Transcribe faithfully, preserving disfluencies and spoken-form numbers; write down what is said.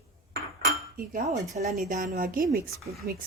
ಈಗ ಒಂದ್ಸಲ ನಿಧಾನವಾಗಿ ಮಿಕ್ಸ್ ಮಿಕ್ಸ್.